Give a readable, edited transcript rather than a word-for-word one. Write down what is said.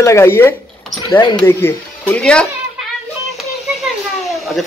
लगाइए, then देखिए खुल गया। अच्छा।